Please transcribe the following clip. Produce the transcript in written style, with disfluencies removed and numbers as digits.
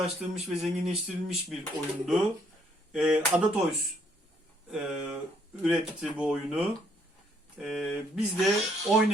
Ve zenginleştirilmiş bir oyundu. Ada Toys üretti bu oyunu. Biz de oynayalım.